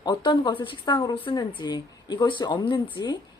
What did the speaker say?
어떤 것을 식상으로 쓰는지, 이것이 없는지.